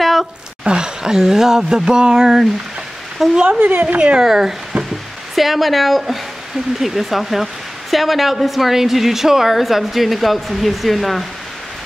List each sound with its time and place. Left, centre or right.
0.0 s a sound: centre
0.7 s a woman's voice: centre
3.5 s a woman's voice: right
4.2 s a woman's voice: centre